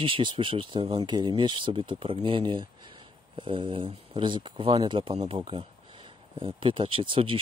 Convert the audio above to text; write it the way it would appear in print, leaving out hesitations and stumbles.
Dzisiaj słyszeć tę Ewangelię, mieć w sobie to pragnienie ryzykowania dla Pana Boga, pytać się, co dziś.